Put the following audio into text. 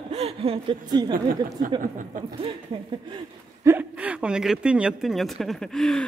Cattiva, cattiva. Он мне говорит, ты нет, ты нет.